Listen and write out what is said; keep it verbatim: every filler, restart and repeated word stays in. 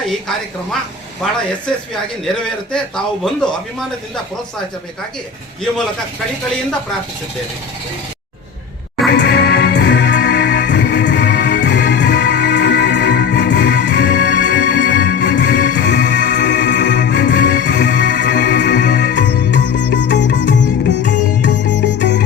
ಈ ಕಾರ್ಯಕ್ರಮ ಬಹಳ ಯಶಸ್ವಿಯಾಗಿ ನೆರವೇರುತ್ತೆ. ತಾವು ಬಂದು ಅಭಿಮಾನದಿಂದ ಪ್ರೋತ್ಸಾಹಿಸಬೇಕಾಗಿ ಈ ಮೂಲಕ ಕಳಿಕಳಿಯಿಂದ ಪ್ರಾರ್ಥಿಸುತ್ತೇನೆ.